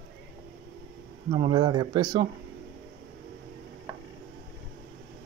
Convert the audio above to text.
Una moneda de a peso.